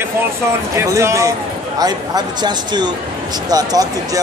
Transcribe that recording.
Jeff Olson, Jeff Believe me, I have the chance to talk to Jeff.